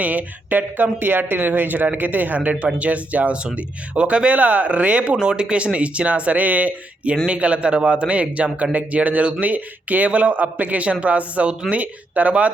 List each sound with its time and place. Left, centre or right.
0.0 s speech: right
5.2 s speech: centre